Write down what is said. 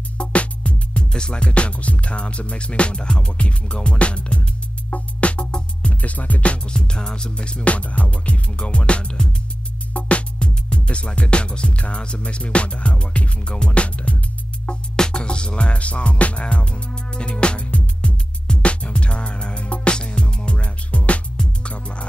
It's like a jungle sometimes, it makes me wonder how I keep from going under. It's like a jungle sometimes, it makes me wonder how I keep from going under. It's like a jungle sometimes, it makes me wonder how I keep from going under. 'Cause it's the last song on the album. Anyway, I'm tired, I ain't saying no more raps for a couple of hours.